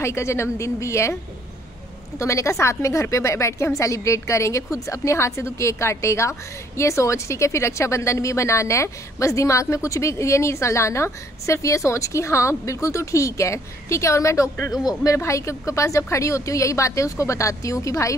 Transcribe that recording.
भाई का जन्मदिन भी है, तो मैंने कहा साथ में घर पे बैठ के हम सेलिब्रेट करेंगे, खुद अपने हाथ से तू केक काटेगा, ये सोच, ठीक है। फिर रक्षाबंधन भी मनाना है, बस दिमाग में कुछ भी ये नहीं लाना, सिर्फ ये सोच कि हाँ बिल्कुल तो ठीक है, ठीक है। और मैं डॉक्टर वो मेरे भाई के पास जब खड़ी होती हूँ यही बातें उसको बताती हूँ कि भाई।